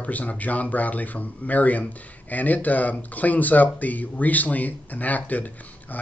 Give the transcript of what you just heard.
Representative John Bradley from Marion, and it cleans up the recently enacted